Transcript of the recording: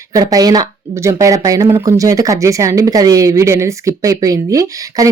ఇక్కడ పైన భుజం పైన మనం కొంచెం అయితే కట్ చేసానండి. మీకు అది వీడియో అనేది స్కిప్ అయిపోయింది. కానీ.